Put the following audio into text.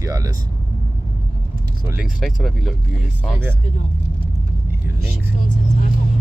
Hier alles. So, links, rechts oder wie fahren wir? Genau. Hier links. Uns jetzt einfach.